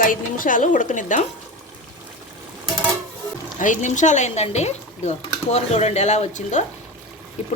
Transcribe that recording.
5 నిమిషాలు ఉడకనిద్దాం. 5 నిమిషాలు అయిందండి. ఇదిగో కూర చూడండి ఎలా వచ్చిందో. ఇప్పుడు.